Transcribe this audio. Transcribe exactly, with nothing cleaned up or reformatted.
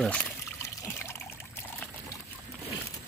আছে।